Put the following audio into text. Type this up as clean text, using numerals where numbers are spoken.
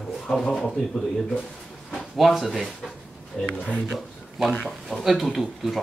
How often you put the ear drop? Once a day. And how many drops? One drop. Oh, two drops.